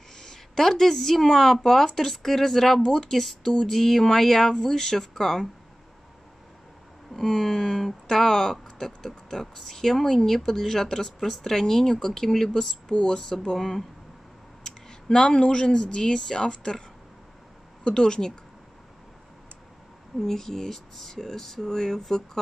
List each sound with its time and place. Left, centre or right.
0.1 s speech: centre
3.2 s speech: centre
7.2 s speech: centre
17.8 s speech: left
20.2 s speech: centre